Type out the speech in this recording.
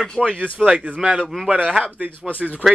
Point, you just feel like it's matter no matter what happens, they just want to say some crazy.